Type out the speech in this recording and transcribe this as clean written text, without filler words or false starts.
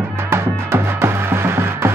(no speech)